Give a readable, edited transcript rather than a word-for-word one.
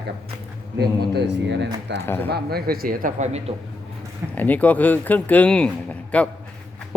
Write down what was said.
กับเรื่องมอเตอร์เสียอะไรต่างๆส่วนมากไม่เคยเสียถ้าไฟไม่ตก อันนี้ก็คือเครื่องกลึงก็